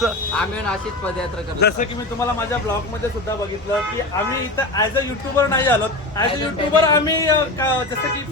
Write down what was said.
आम्ही पण अशीच पदयात्रा करतो. जसं की मी तुम्हाला माझ्या ब्लॉग मध्ये सुद्धा बघितलं की आम्ही इथं ॲज अ युट्यूबर नाही आलो, ॲज अ युट्यूबर आम्ही जसं की.